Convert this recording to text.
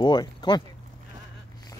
Boy, come on.